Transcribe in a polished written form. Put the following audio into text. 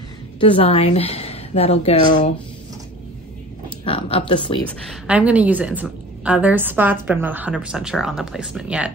design that'll go up the sleeves. I'm gonna use it in some other spots, but I'm not 100% sure on the placement yet.